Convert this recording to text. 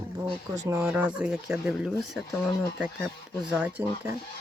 Бо кожного разу, як я дивлюся, то воно таке пузатеньке.